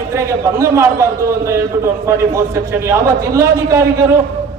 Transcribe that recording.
ನಿದ್ರೆಗೆ ಭಂಗ ಮಾಡಬಾರ್ದು ಅಂತ ಹೇಳ್ಬಿಟ್ಟು 144 ಸೆಕ್ಷನ್ ಯಾವ ಜಿಲ್ಲಾಧಿಕಾರಿಗಳು.